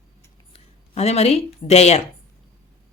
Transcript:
அதே மாதிரி தேர்.